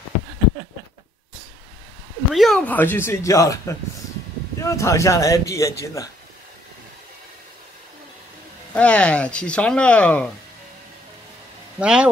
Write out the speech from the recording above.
怎么又跑去睡觉了？又躺下来闭眼睛了。哎，起床喽！来。